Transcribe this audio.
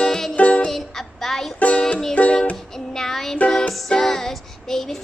Anything, I buy you any ring, and now I'm pieces, baby.